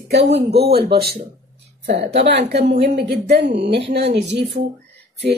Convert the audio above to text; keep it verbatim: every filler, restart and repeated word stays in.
بتتكون جوه البشرة. فطبعا كان مهم جدا ان إحنا نضيفه في.